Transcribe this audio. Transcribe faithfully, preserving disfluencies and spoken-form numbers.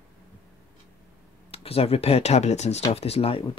'Cause I've repaired tablets and stuff, this light would